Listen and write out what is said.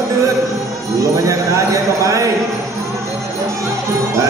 ទឿនលោកអាជ្ញាកណ្ដាលញែកមកបែក។